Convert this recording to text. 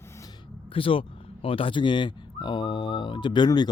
그래서 나중에 이제 며느리가.